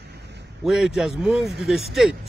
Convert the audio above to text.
where it has moved the state.